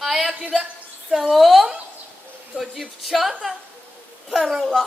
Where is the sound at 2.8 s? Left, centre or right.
Centre.